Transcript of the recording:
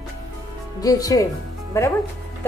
જે છે, બરાબર.